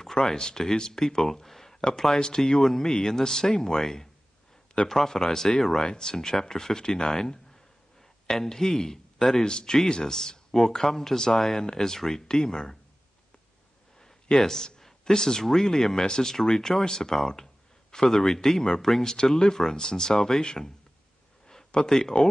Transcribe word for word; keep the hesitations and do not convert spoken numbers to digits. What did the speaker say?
Christ to his people applies to you and me in the same way. The prophet Isaiah writes in chapter fifty-nine, "And he, that is Jesus, will come to Zion as Redeemer." Yes, this is really a message to rejoice about, for the Redeemer brings deliverance and salvation. But the Old